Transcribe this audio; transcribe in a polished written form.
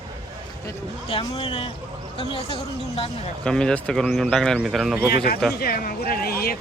तर त्यामुळे ना कमी जास्त करून देऊन टाकणार आहे. कमी जास्त करून देऊन टाकणार मित्रांनो, बघू शकता. मागू राहिले. एक.